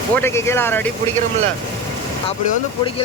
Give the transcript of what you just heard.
பூட்டைக்கு கீழே 6 அடி பிடிக்கிறோம்ல, அப்படி வந்து பிடிக்கல.